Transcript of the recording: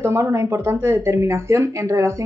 Tomar una importante determinación en relación.